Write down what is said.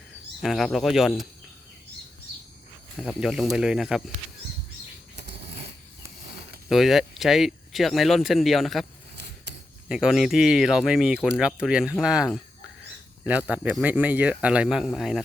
นะครับ เราก็หย่อน นะครับหย่อนลงไปเลยนะครับ โดยใช้เชือกไนล่อนเส้นเดียวนะครับ ในกรณีที่เราไม่มีคนรับทุเรียนข้างล่าง แล้วตัดแบบไม่เยอะอะไรมากมายนะ